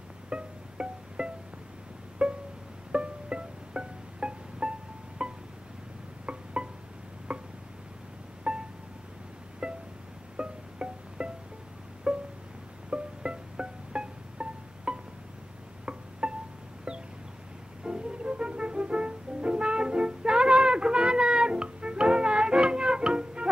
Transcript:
(no speech)